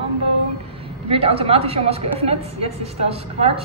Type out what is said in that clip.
Anbauen. Wird automatisch schon was geöffnet. Jetzt ist das Quarz.